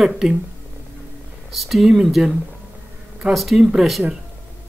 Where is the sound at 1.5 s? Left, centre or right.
Centre.